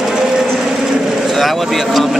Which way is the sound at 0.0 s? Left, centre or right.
Centre.